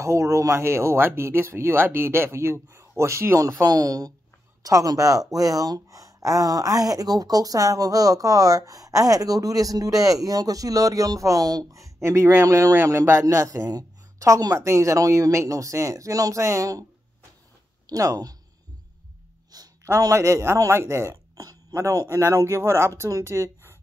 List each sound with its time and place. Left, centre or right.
0.0 s speech: right
4.6 s speech: right
12.4 s speech: right
12.8 s speech: right
13.2 s speech: right
17.8 s speech: right
19.5 s a man's voice: right
21.4 s a sound: right
22.0 s speech: right
23.2 s a sound: right